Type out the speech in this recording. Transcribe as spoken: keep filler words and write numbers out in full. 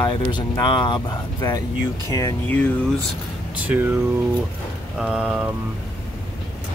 There's a knob that you can use to um,